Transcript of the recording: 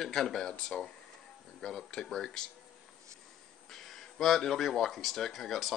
Getting kind of bad, so I've got to take breaks. But it'll be a walking stick. I got